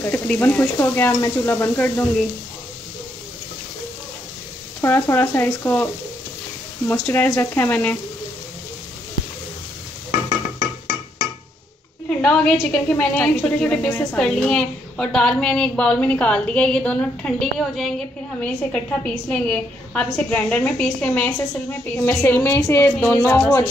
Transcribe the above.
तकरीबन खुश्क हो गया। मैं चूल्हा बंद कर दूँगी। थोड़ा थोड़ा सा इसको मॉइस्चराइज रखा है मैंने। ठंडा हो गया चिकन के मैंने छोटे छोटे पीसेस कर लिए हैं और दाल मैंने एक बाउल में निकाल दिया है। ये दोनों ठंडी हो जाएंगे, फिर हमें इसे इकट्ठा पीस लेंगे। आप इसे ग्राइंडर में पीस लें, मैं इसे सिल में इसे दोनों को।